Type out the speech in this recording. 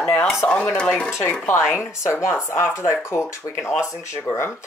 Now, so I'm going to leave two plain, so once after they've cooked, we can icing sugar them.